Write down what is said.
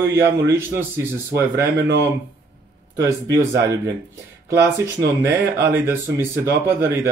Javnu ličnost si se svojevremeno, to jest bio zaljubljen? Klasično ne, ali da su mi se dopadali, da.